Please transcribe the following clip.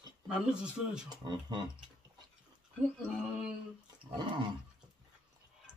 My meat is finished.